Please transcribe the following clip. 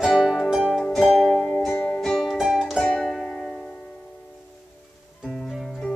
(no speech)